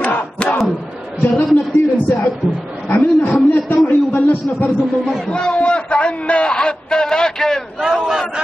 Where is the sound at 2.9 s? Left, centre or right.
Left.